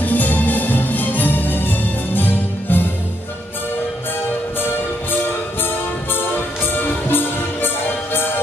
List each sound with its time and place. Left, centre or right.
0.0 s music: left
4.6 s music: left